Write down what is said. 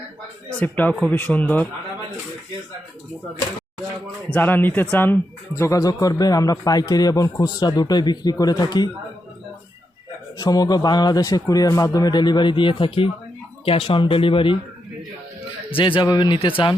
ছিপটাও খুবই সুন্দর। যারা নিতে চান যোগাযোগ করবেন। আমরা পাইকারি এবং খুচরা দুটোই বিক্রি করে থাকি। সমগ্র বাংলাদেশে কুরিয়ার মাধ্যমে ডেলিভারি দিয়ে থাকি, cash on delivery, যে যেভাবে নিতে চান।